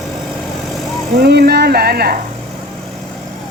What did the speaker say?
ನೀನ ನಾನ.